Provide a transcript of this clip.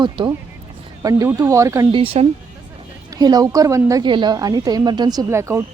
होतो, पण due to war condition हे लवकर बंद केलं आणि ते इमर्जन्सी ब्लॅकआउट.